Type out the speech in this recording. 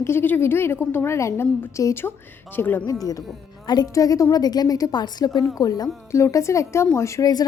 কিছু কিছু ভিডিও এরকম তোমরা র্যান্ডাম চেয়েছো, সেগুলো আমি দিয়ে দেবো। আর একটু আগে তোমরা দেখলে আমি একটা পার্সেল ওপেন করলাম, লোটাসের একটা ময়শ্চারাইজার।